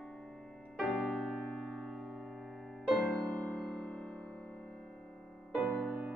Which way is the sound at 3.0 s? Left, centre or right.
Left.